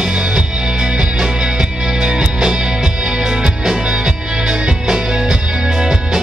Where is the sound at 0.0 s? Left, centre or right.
Centre.